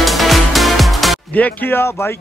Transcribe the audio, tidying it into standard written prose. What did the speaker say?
देखिए आप भाई।